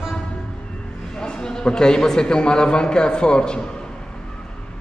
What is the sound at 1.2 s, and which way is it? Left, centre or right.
A man's voice, left.